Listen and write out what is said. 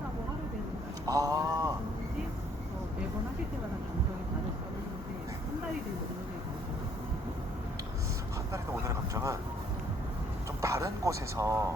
하고 하루 되는 날 아. 했는지 매번 하실 때마다 감정이 다르시다고 했는데 한 달이 된 오늘의 감정은 한 달이 된 오늘의 감정은 좀 다른 곳에서.